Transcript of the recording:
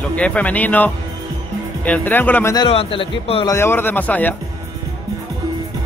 Lo que es femenino, el Triángulo Minero ante el equipo de Gladiadores de Masaya.